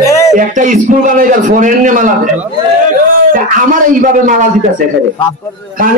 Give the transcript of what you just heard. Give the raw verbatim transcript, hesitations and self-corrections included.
একটা school বানাইবার foreign মালা দেয়, আমার এইভাবে মালা দিতেছে এখানে।